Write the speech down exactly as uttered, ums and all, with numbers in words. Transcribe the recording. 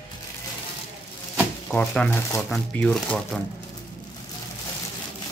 Cotton है, cotton, pure cotton.